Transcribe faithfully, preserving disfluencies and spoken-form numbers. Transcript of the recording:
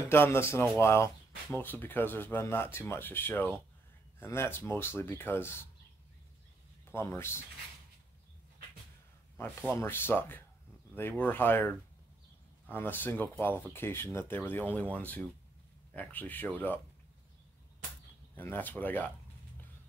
Done this in a while, mostly because there's been not too much to show, and that's mostly because plumbers. My plumbers suck. They were hired on a single qualification that they were the only ones who actually showed up, and that's what I got.